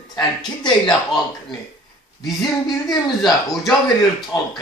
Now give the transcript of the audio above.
Telkit eyle halkını. Bizim bildiğimize hoca verir talkını.